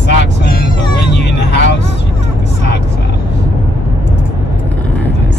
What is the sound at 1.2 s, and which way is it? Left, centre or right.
Vehicle, left.